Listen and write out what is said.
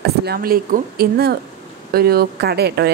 അസ്സലാമു അലൈക്കും. ഇന്ന് ഒരു കട കേട്ടോ.